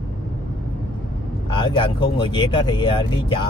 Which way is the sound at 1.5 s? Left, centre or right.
Centre.